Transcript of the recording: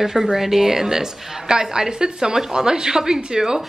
They're from Brandy and this. Guys, I just did so much online shopping too.